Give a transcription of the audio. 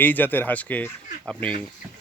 এই জাতের হাঁসকে আপনি।